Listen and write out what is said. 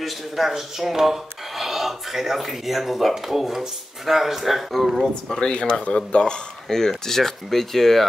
Dus vandaag is het zondag. Oh, ik vergeet elke keer die hendel daarboven. Vandaag is het echt een rot regenachtige dag. Hier. Het is echt een beetje, ja,